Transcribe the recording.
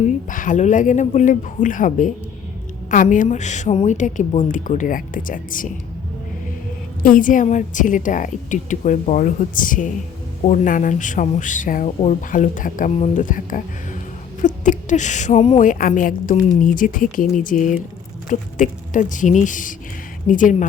ভালো লাগে না বললে ভুল হবে, আমি আমার সময়টাকে বন্দি করে রাখতে চাচ্ছি। এই যে আমার ছেলেটা একটু একটু করে বড় হচ্ছে, ওর নানান সমস্যা, ওর ভালো থাকা মন্দ থাকা, প্রত্যেকটা সময় আমি একদম নিজে থেকে নিজের প্রত্যেকটা জিনিস নিজের।